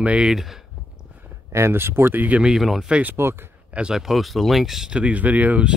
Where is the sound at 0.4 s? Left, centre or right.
Centre.